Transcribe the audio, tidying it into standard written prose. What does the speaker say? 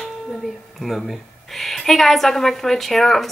Love you. Love you. Hey guys, welcome back to my channel. I'm